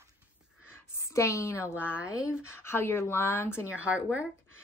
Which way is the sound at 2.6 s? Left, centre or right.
Left.